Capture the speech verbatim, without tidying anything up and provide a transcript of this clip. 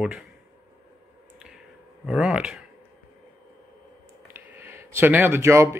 All right. So now the job